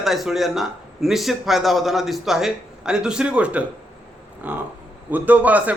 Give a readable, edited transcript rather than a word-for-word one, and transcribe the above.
सुळे यांना निश्चित फायदा होताना दिसतो आहे. आणि दुसरी गोष्ट, उद्धव बाळासाहेब.